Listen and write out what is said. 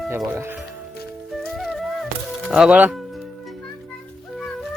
हे बघा. हा बाळा.